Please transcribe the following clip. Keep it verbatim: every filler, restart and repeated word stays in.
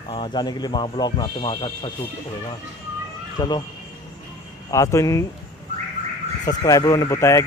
जाने के लिए वहाँ ब्लॉग बनाते हैं, वहाँ का अच्छा शूट होएगा। चलो आज तो इन सब्सक्राइबरों ने बताया।